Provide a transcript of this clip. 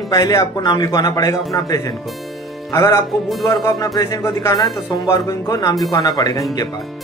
पहले आपको नाम लिखवाना पड़ेगा अपना पेशेंट को। अगर आपको बुधवार को अपना पेशेंट को दिखाना है तो सोमवार को इनको नाम लिखवाना पड़ेगा इनके पास।